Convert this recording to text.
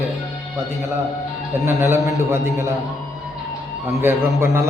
பார்த்தீங்களா என்ன நிலைமைன்னு பார்த்தீங்களா? அங்கே ரொம்ப நல்லா.